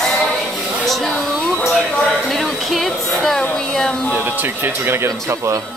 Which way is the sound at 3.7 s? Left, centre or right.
Centre.